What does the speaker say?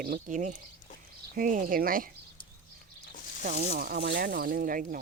เมื่อกี้นี่ เฮ้ยเห็นไหม สองหน่อเอามาแล้วหน่อหนึ่งแล้วอีกหน่อ